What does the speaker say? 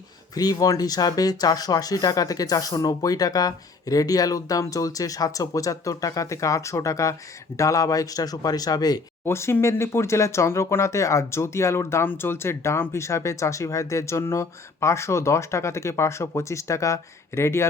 Free bond হিসাবে 480 টাকা থেকে 490 টাকা। রেডি আলুর দাম চলছে 775 টাকা থেকে 800 টাকা ডালা বা এক্সট্রা সুপার হিসাবে। পশ্চিম মেদিনীপুর জেলার চন্দ্রকোনাতে আজ জ্যোতি আলুর দাম চলছে ডাম্প হিসাবে চাষি ভাইদের জন্য 510 টাকা থেকে 525 টাকা। রেডি।